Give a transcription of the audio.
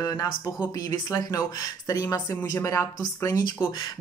nás pochopí, vyslechnou, s kterými si můžeme dát tu skleničku.